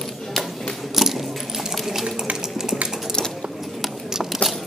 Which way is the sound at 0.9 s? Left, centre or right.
Centre.